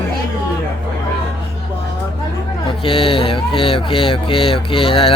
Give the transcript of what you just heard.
โอเค โอเค โอเค โอเค โอเค ได้แล้ว.